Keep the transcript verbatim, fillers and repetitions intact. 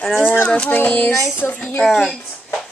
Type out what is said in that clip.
Another one of those thingies. Night, so if you hear Uh, kids.